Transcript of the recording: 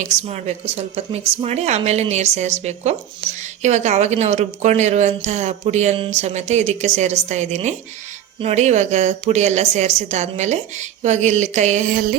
Mix ಮಾಡಬೇಕು. ಸ್ವಲ್ಪ ಹೊತ್ತು ಮಿಕ್ಸ್ ಮಾಡಿ ಆಮೇಲೆ ನೀರು ಸೇರಿಸ್ಬೇಕು. ಇವಾಗ ಆವಾಗ ನಾವು ರುಬ್ಕೊಂಡಿರುವಂತಹ ಪುಡಿಯನ್ನು ಸಮೇತ ಇದಕ್ಕೆ ಸೇರಿಸ್ತಾ ಇದ್ದೀನಿ ನೋಡಿ. ಇವಾಗ ಪುಡಿ ಎಲ್ಲ ಸೇರಿಸಿದಾದ್ಮೇಲೆ ಇವಾಗ ಇಲ್ಲಿ ಕೈಯಲ್ಲಿ.